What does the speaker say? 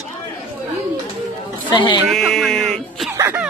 Say hey.